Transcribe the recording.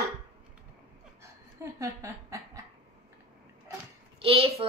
A for.